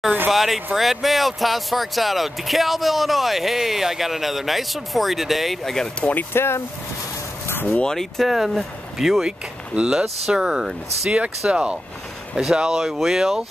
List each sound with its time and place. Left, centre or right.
0.3 s speech: centre
5.6 s speech: centre
5.9 s speech: left
6.3 s speech: left
7.4 s dog: left
7.8 s speech: centre
8.3 s speech: centre
11.1 s speech: right; by 13.4 s centre